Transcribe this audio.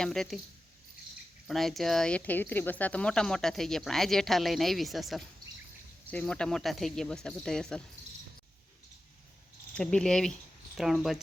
એમ રહેતી, પણ આજ હેઠે ઉતરી. બસા તો મોટા મોટા થઈ ગયા, પણ આજે હેઠા લઈને આવી અસલ. જો, મોટા મોટા થઈ ગયા બસા બધા અસલ. જબીલી આવી ત્રણ બચ.